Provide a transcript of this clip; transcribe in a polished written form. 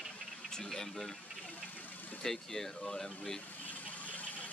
To Amber to take care all Amber.